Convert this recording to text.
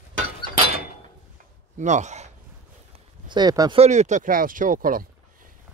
Na, szépen fölültök rá, azt csókolom.